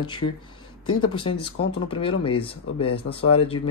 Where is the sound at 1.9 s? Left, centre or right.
Centre.